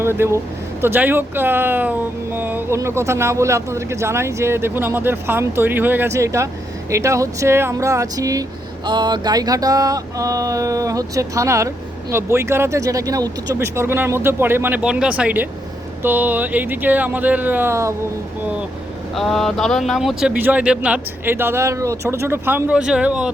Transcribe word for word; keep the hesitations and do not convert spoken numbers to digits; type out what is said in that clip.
দেবো। তো যাই হোক, অন্য কথা না বলে আপনাদেরকে জানাই যে দেখুন আমাদের ফার্ম তৈরি হয়ে গেছে। এটা এটা হচ্ছে আমরা আছি গাইঘাটা হচ্ছে থানার বৈকারাতে, যেটা কিনা উত্তর চব্বিশ পরগনার মধ্যে পড়ে, মানে বনগাঁ সাইডে। তো এইদিকে আমাদের দাদার নাম হচ্ছে বিজয় দেবনাথ। এই দাদার ছোট ছোট ফার্ম রয়েছে।